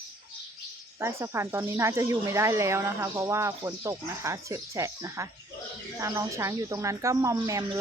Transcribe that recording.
ใต้สะพานตอนนี้น่าจะอยู่ไม่ได้แล้วนะคะ เพราะว่าฝนตกนะคะเฉอะแฉะนะคะ ทางน้องช้างอยู่ตรงนั้นก็มอมแมม